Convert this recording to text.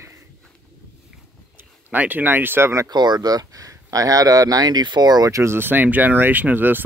1997 Accord. I had a 94, which was the same generation as this.